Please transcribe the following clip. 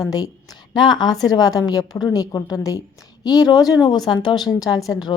నా ఆశీర్వాదం ఎప్పుడూ నీకుంటుంది. ఈరోజు నువ్వు సంతోషించాల్సిన రోజు.